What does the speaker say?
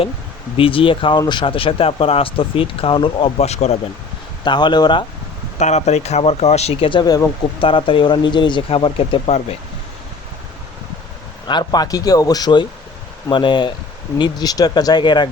ভিজিয়ে খাওয়ানোর সাথে সাথে আপনারা আস্ত ফিড খাওয়ানোর অভ্যাস করাবেন, তাহলে ওরা তাড়াতাড়ি খাবার খাওয়া শিখে যাবে এবং খুব তাড়াতাড়ি ওরা নিজে নিজে খাবার খেতে পারবে। আর পাখিকে অবশ্যই মানে নির্দিষ্ট একটা জায়গায় রাখবেন।